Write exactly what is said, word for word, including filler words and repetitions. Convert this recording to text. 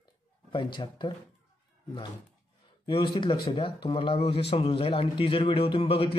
पंच्याहत्तर नाणे. व्यवस्थित लक्ष द्या, तुम्हाला व्यवस्थित समजून जाईल. आणि ती जर व्हिडिओ तुम्ही बघितली.